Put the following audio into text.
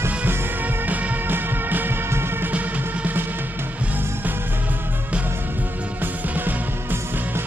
(no speech)